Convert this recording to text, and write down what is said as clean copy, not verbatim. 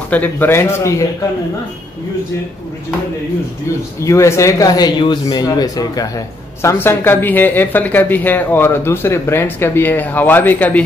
मुख्तलिफ ब्रांड्स की है। USA का है, यूज में USA का है, सैमसंग का भी है, एप्पल का भी है और दूसरे ब्रांड्स का भी है, हवावे का भी।